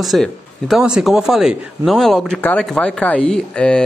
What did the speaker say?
você. Então, assim, como eu falei, não é logo de cara que vai cair.